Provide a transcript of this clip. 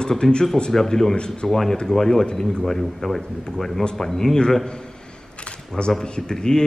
Чтобы ты не чувствовал себя обделенной, что ты Лане это говорил, а тебе не говорил. Давай я тебе поговорю. Нос пониже, глаза похитрее.